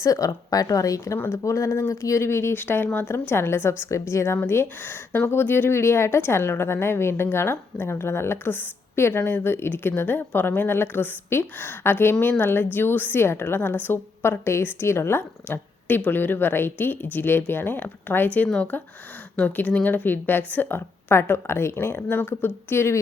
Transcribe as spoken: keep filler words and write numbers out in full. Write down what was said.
ഉറപ്പായിട്ടും അറിയിക്കണം. അതുപോലെ തന്നെ നിങ്ങൾക്ക് ഈ ഒരു വീഡിയോ ഇഷ്ടമായാൽ മാത്രം ചാനൽ സബ്സ്ക്രൈബ് ചെയ്താൽ മതി. നമുക്ക് പുതിയൊരു വീഡിയോ ആയിട്ട് ചാനലിലൂടെ തന്നെ വീണ്ടും കാണാം. നിങ്ങളുടെ നല്ല ക്രിസ്പി ആയിട്ടാണ് ഇത് ഇരിക്കുന്നത്. പുറമേ നല്ല ക്രിസ്പി, അകമേ നല്ല ജ്യൂസി ആയിട്ടുള്ള നല്ല സൂപ്പർ ടേസ്റ്റിയിലുള്ള അടിപൊളി ഒരു വെറൈറ്റി ജിലേബിയാണ്. അപ്പോൾ ട്രൈ ചെയ്ത് നോക്കുക. നോക്കിയിട്ട് നിങ്ങളുടെ ഫീഡ്ബാക്ക്സ് ഉറപ്പായിട്ടും അറിയിക്കണേ. അപ്പം നമുക്ക് പുതിയൊരു.